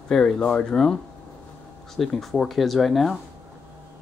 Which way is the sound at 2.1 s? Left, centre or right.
Centre.